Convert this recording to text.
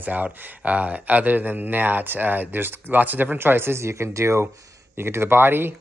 Out. Other than that, there's lots of different choices. You can do the body.